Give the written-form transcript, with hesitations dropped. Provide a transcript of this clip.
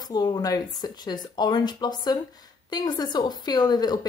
Floral notes such as orange blossom, things that sort of feel a little bit